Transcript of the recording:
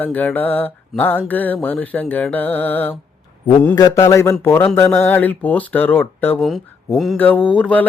நாங்க மனுஷங்கடா. உங்க தலைவன் பிறந்த நாளில் போஸ்டர் ஒட்டவும், உங்க ஊர்வல.